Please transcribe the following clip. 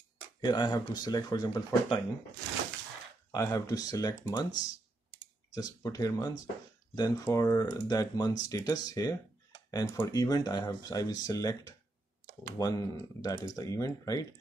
Here I have to select, for example, for time, I have to select months, just put here months. Then for that month status here, and for event I will select one, that is the event, right?